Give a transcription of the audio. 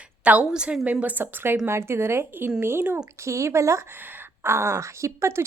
1000 members subscribe ಮಾಡ್ತಿದ್ದಾರೆ. ಇನ್ನೇನು ಕೇವಲ 20.